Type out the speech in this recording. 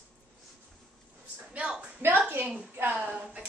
Milk. Milking.